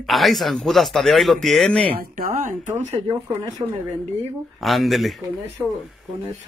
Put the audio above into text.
Ay, San Judas Tadeo ahí lo tiene. Ahí está, entonces yo con eso me bendigo. Ándele. Con eso.